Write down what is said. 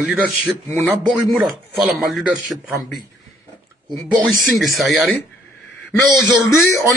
Leadership muna bori mura fala ma leadership rambi. Bori singe sayari. Mais aujourd'hui, on